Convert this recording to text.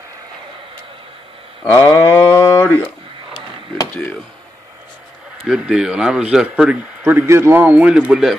Audio. Good deal. Good deal. And I was pretty good long-winded with that.